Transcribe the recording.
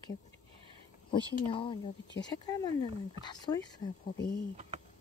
개구리. 보시면 여기 뒤에 색깔 만드는 거 다 써있어요, 법이.